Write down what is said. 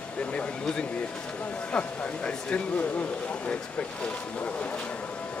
They may be losing VIP status. Still, they expect similar.